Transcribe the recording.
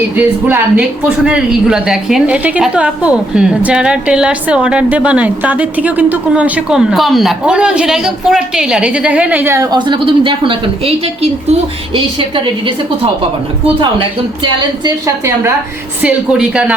এই ড্রেসগুলো আর নেক পোষণের ইগুলা দেখেন। এটা কিন্তু আপু যারা টেলার্সে অর্ডার দিয়ে বানায় তাদের থেকেও কিন্তু কোনো অংশে কম না। কম না, কোনো অংশে না, একদম পুরো টেইলার। এই যে দেখেন, এই যে অর্চনা আপু, তুমি দেখো না কেন, এইটা কিন্তু এই শেপটা রেডি ড্রেসে কোথাও পাবা না, কোথাও না। একদম চ্যালেঞ্জের সাথে আমরা সেল করি, কারণ।